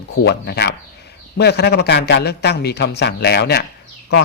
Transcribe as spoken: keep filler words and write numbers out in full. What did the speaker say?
ควรนะครับ เมื่อคณะกรรมการการเลือกตั้งมีคำสั่งแล้วเนี่ยก็